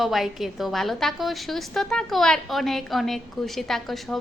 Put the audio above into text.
সবাইকে। তো ভালো থাকো, সুস্থ থাকো, আর অনেক অনেক খুশি থাকো।